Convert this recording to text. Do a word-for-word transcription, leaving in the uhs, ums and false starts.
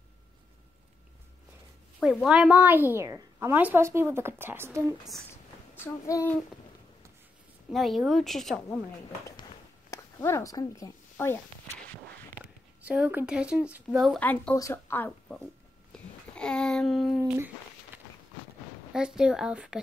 Wait, why am I here? Am I supposed to be with the contestants? Something? No, you just eliminated. What else can we get? Oh, yeah. So contestants vote and also I vote. Um, let's do alphabet.